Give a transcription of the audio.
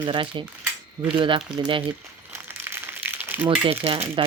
असे व्हिडिओ दाखवलेले आहेत. मोत्याच्या.